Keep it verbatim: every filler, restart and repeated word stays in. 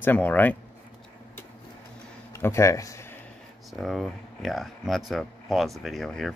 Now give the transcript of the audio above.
Simple, right? Okay, so yeah, I'm about to pause the video here.